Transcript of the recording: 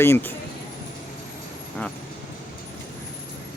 Українки.